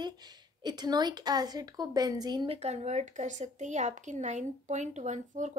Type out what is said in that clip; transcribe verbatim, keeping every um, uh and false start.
Ethanoic acid को benzene में convert कर सकते हैं। ये आपकी nine point one four.